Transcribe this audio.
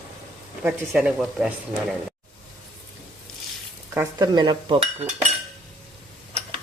పచ్చిశనగపప్పు వేస్తున్నానండి. కాస్త మినప్పప్పు.